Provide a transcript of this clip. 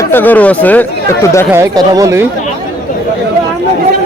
একটা গরু আছে, একটু দেখাই, কথা বলি।